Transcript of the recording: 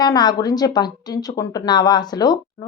నా గురించి పట్టించుకుంటున్నావా అసలు?